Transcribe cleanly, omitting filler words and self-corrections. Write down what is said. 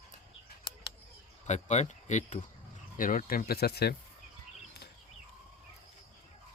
5.82, এরও temperature same.